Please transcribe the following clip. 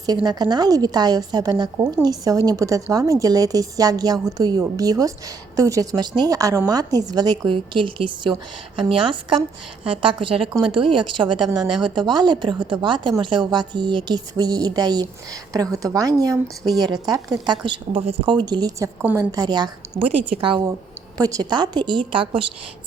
Всіх на каналі, вітаю у себе на кухні. Сьогодні буду з вами ділитись, як я готую бігос. Дуже смачний, ароматний, з великою кількістю м'яска. Також рекомендую, якщо ви давно не готували, приготувати. Можливо, у вас є якісь свої ідеї приготування, свої рецепти. Також обов'язково діліться в коментарях. Буде цікаво почитати і також